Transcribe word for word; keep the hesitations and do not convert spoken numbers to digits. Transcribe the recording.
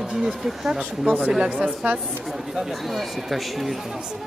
Dîner spectacle, je pense que c'est là que ça se passe. C'est à chier, quoi.